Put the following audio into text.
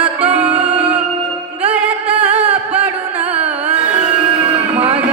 तो गळ्यात पडून. माझा.